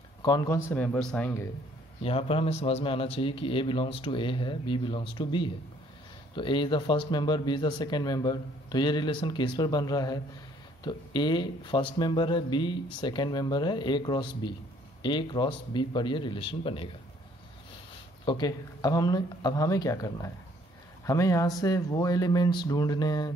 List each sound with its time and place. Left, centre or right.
0.2 s speech: centre
2.0 s speech: left
18.2 s speech: centre